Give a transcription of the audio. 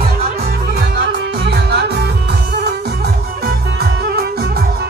(no speech)